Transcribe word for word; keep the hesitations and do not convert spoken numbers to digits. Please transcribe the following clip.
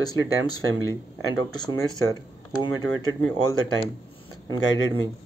Especially D A M S family and Doctor Sumer sir, who motivated me all the time and guided me.